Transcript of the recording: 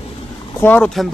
코하루.